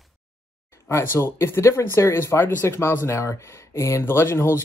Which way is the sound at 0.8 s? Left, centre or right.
Left.